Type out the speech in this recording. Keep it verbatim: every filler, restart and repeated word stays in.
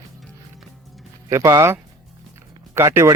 हे पहा, काटेवाडी.